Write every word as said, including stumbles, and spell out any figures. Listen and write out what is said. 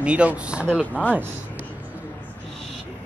Neatos. Man, they look nice. Shit.